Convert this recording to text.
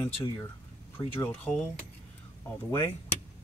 Into your pre-drilled hole all the way.